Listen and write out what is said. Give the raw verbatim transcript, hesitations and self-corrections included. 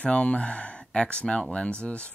Film X-mount lenses.